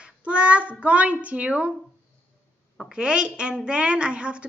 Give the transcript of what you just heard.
Plus going to, okay, and then I have to